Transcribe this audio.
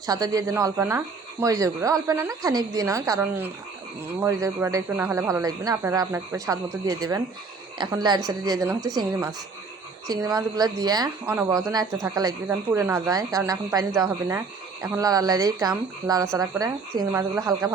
সাথে দিয়ে দেন অল্প না মরিচের গুঁড়ো, অল্প না না খানিক দিয়ে নয়, কারণ মরিচের গুঁড়াটা একটু না হলে ভালো লাগবে না। আপনারা আপনার স্বাদ মতো দিয়ে দেবেন। এখন লাড়ি সাড়ে দিয়ে দেন হচ্ছে চিংড়ি মাছ। চিংড়ি মাছগুলো দিয়ে অনবরত নাড়তে থাকা লাগবে, কারণ পুড়ে না যায়, কারণ এখন পানি দেওয়া হবে না। এখন লাড়া লাড়িই কাম, লাড়াচাড়া করে চিংড়ি মাছগুলো হালকা।